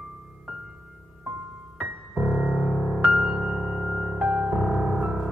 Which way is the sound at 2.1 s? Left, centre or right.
Centre.